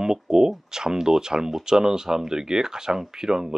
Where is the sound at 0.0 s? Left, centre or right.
Centre.